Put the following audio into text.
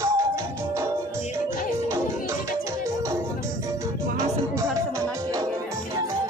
वहाँ से उधर से मना किया गया है।